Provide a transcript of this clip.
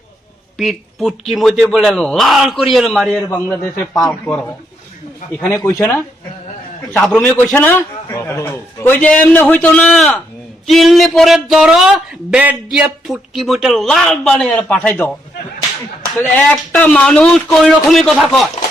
পিঠ পুটকি মধ্যে বলে লাল করিয়ে মারিয়ে বাংলাদেশে পার করো। এখানে কইছে না, সাবরুমে কইছে না, কই যে এমনি হইতো না, চিনলে পরে ধরো ব্যাট দিয়ে ফুটকি মধ্যে লাল বানিয়ে পাঠাই দাও। তাহলে একটা মানুষ কই রকমই কথা কয়।